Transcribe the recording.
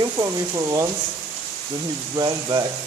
For me for once, then he ran back.